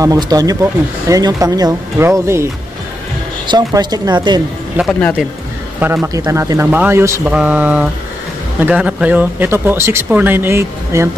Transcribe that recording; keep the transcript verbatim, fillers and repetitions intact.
Magustuhan nyo po. Ayan yung tang niya, oh. Rowley. So ang price check natin, lapag natin para makita natin ng maayos, baka naghahanap kayo. Ito po, six four nine eight. Ayan po.